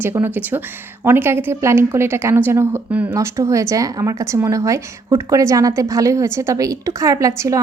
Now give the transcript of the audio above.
যে কোনো কিছু অনেক আগে থেকে প্ল্যানিং করলে এটা কেন যেন নষ্ট হয়ে যায় আমার কাছে মনে হয়। হুট করে জানাতে ভালোই হয়েছে, তবে একটু খারাপ লাগছিল।